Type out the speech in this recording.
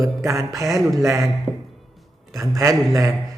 ดการแพ้รุนแรง การแพ้รุนแรง